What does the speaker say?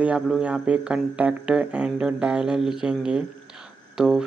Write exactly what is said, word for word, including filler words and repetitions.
आप लोग यहाँ पे contact and dial लिखेंगे तो।